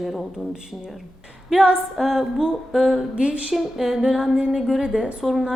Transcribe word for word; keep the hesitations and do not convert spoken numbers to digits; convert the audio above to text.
Olduğunu düşünüyorum. Biraz e, bu e, gelişim e, dönemlerine göre de sorunlar.